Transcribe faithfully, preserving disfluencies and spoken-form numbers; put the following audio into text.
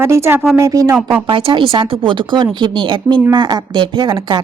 วัสดีจ้าพ่อแม่พี่น้องปองปายชาวอีสานทุกผู้ทุกคน คลิปนี้แอดมินมาอัปเดตพยากรณ์อากาศ